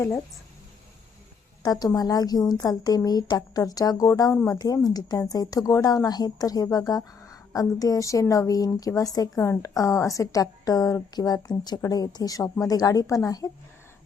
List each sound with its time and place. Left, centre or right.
1.6 s speech: left